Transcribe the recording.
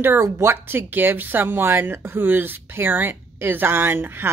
What to give someone whose parent is on